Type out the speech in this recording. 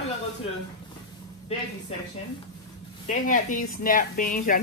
We're gonna go to the veggie section. They had these snap beans. Y'all